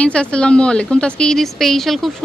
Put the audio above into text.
আসসালামু আলাইকুম। তো আজকে ঈদ স্পেশাল খুব।